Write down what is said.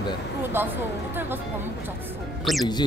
그러고 나서 호텔 가서 밥 먹고 잤어. 근데 이제.